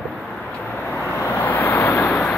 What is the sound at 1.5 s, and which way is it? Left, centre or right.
Vehicle, left.